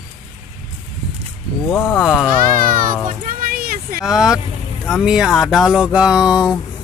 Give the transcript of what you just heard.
Wow. তাত আমি আদা লগাওঁ।